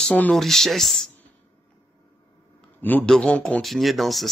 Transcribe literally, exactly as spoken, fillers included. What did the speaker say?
Sont nos richesses. Nous devons continuer dans ce